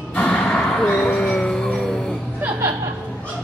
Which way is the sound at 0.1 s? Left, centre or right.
Centre.